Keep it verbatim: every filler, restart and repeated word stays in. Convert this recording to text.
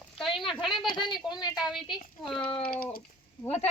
તો એમાં ઘણા બધાની કોમેન્ટ આવી હતી. વધારે.